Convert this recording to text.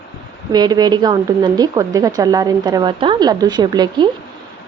వేడివేడిగా ఉంటుందండి. కొద్దిగా చల్లారిన తర్వాత లడ్డు షేప్లోకి.